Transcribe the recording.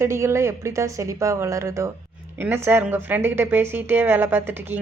செடிகள்லாம் எப்படி தான் செழிப்பாக வளருதோ. என்ன சார், உங்கள் ஃப்ரெண்டுக்கிட்ட பேசிக்கிட்டே வேலை பார்த்துட்டு இருக்கீங்க?